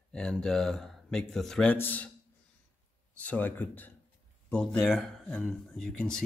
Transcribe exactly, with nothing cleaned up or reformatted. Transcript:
and uh, make the threads so I could bolt there. And as you can see,